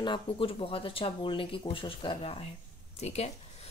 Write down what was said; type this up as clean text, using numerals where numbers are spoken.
आपको कुछ बहुत अच्छा बोलने की कोशिश कर रहा है, ठीक है।